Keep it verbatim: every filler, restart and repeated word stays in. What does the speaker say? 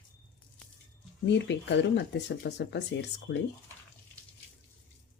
ನೀರು ಬೇಕಾದರೂ ಮತ್ತೆ ಸ್ವಲ್ಪ ಸ್ವಲ್ಪ ಸೇರಿಸ್ಕೊಳ್ಳಿ.